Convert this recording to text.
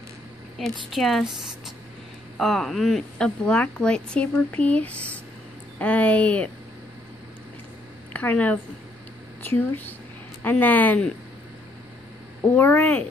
It's just a black lightsaber piece, a kind of tooth, and then